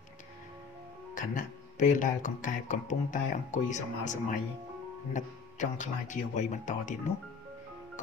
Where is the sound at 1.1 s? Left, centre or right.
Left.